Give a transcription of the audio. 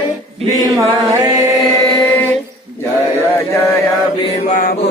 भीम हे, जय जय भीम.